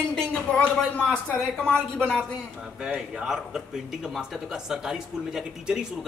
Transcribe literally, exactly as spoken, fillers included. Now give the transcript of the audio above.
Painting के बहुत बड़े मास्टर है, कमाल की बनाते हैं। अबे यार, अगर पेंटिंग का मास्टर तो क्या सरकारी स्कूल में जाके टीचर ही शुरू।